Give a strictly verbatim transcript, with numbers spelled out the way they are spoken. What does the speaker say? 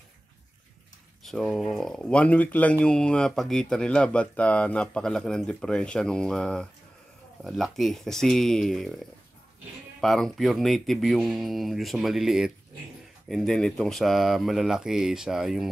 So, one week lang yung uh, pagitan nila, but uh, napakalaki ng diferensya nung uh, laki. Kasi parang pure native yung, yung sa maliliit. And then itong sa malalaki sa yung